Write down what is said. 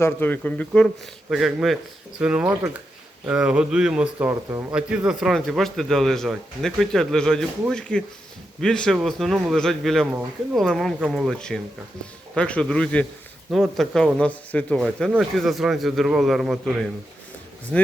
Стартовий комбікорм, так як ми свиноматок годуємо стартовим. А ті засранці, бачите, де лежать? Не хочуть лежати у квочки, більше в основному лежать біля мамки. Ну, але мамка молодчинка. Так що, друзі, ну от така у нас ситуація. Ну, а ті засранці одірвали арматурину.